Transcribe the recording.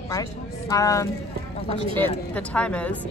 Right? The time is